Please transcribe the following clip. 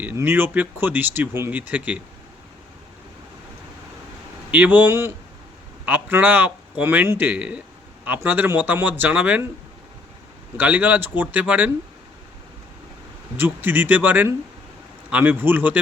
নিরপেক্ষ দৃষ্টিভঙ্গি থেকে। এবং আপনারা কমেন্টে আপনাদের মতামত জানাবেন, গালিগালাজ করতে পারেন, যুক্তি দিতে পারেন, আমি ভুল হতে।